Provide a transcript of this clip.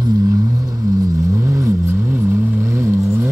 (no speech)